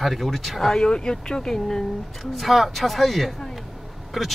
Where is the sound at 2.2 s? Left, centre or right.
Centre.